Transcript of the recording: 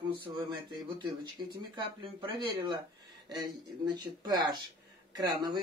Лакмусовым этой бутылочкой, этими каплями, проверила, значит, pH крановой.